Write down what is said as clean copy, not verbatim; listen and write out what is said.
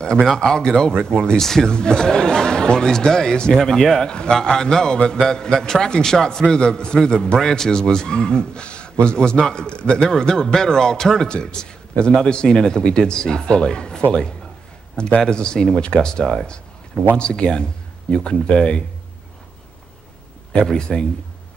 I mean, I'll get over it one of these, you know, one of these days. You haven't yet. I know, but that tracking shot through the branches was not. There were better alternatives. There's another scene in it that we did see fully, and that is the scene in which Gus dies. And once again, you convey everything.